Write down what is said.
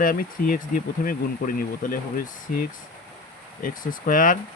আমি 3x দিয়ে প্রথমে গুণ করে নিব, তাহলে হবে 6x square.